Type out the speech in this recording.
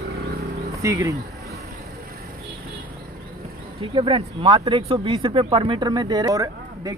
सी green. ठीक है friends, मात्र 120 रुपये पर मीटर में दे रहे हैं। और।